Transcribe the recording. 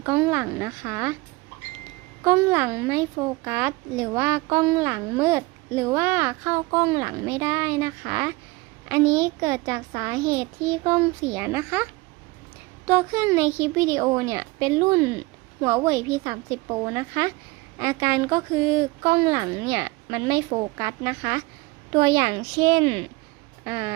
กล้องหลังนะคะ กล้องหลังไม่โฟกัส หรือว่ากล้องหลังมืด หรือว่าเข้ากล้องหลังไม่ได้นะคะ อันนี้เกิดจากสาเหตุที่กล้องเสียนะคะ ตัวเครื่องในคลิปวิดีโอเนี่ยเป็นรุ่นหัวเว่ย P30 Pro นะคะ อาการก็คือกล้องหลังเนี่ยมันไม่โฟกัสนะคะ ตัวอย่างเช่น